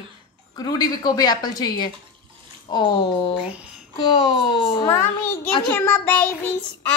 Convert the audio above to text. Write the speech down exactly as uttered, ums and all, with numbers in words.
Rudy को भी Apple चाहिए। ओ को Mommy, give him a baby.